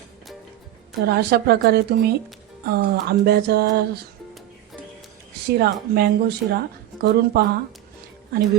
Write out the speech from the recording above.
तर अशा प्रकारे तुम्ही आंब्याचा शिरा, मँगो शिरा करून पहा आणि.